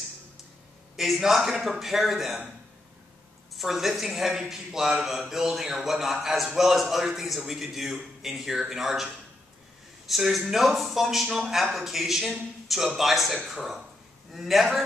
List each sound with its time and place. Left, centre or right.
0.9 s speech: centre
3.5 s a man's voice: centre